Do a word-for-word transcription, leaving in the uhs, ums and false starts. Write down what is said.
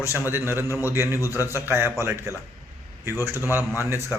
वर्षामध्ये नरेंद्र मोदी यांनी गुजरातचा कायापालट केला, ही गोष्ट तुम्हाला मान्यच करा.